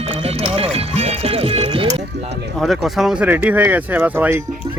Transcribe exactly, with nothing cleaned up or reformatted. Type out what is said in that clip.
আমাদের কষা মাংস রেডি হয়ে গেছে, এবার সবাই।